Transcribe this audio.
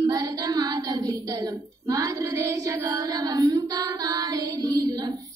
భరతమాత బిడ్డలం, మాతృదేశ గౌరవం కాపాడే ధీరులం.